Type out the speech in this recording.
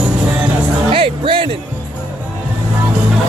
Hey, Brandon.